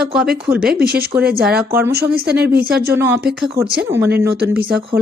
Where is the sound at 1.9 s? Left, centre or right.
Right.